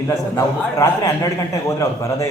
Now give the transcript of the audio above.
ಇಲ್ಲ ಸರ್, ನಾವು ರಾತ್ರಿ 12 ಗಂಟೆಗೆ ಹೋದ್ರೆ ಅವ್ರು ಬರೋದೇ.